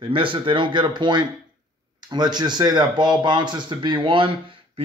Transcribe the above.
They miss it, they don't get a point. Let's just say that ball bounces to B1.